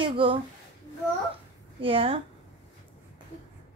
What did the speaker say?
You go. Go. Yeah.